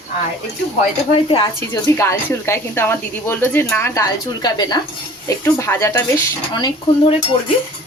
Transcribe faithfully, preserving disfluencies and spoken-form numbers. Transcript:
আর একটু ভয়তে ভয়তে আছি যদি গাল চুলকায়, কিন্তু আমার দিদি বললো যে না, গাল চুলকাবে না, একটু ভাজাটা বেশ অনেকক্ষণ ধরে করবি।